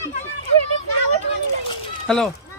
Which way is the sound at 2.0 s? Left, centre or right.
Centre.